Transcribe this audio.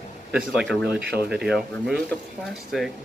This is like a really chill video. Remove the plastic.